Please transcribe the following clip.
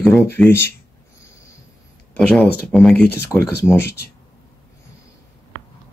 Гроб, вещи. Пожалуйста, помогите, сколько сможете.